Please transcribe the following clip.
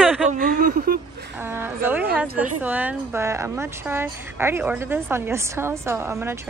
Zoe has this one, but I'm gonna try. I already ordered this on YesStyle, so I'm gonna try.